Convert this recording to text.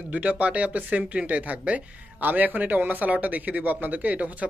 দুইটা পার্টে আপনার সেম প্রিন্টটাই থাকবে। আমি এখন এটা ওড়না সালোয়ারটা দেখিয়ে দিব আপনাদেরকে। এটা হচ্ছে।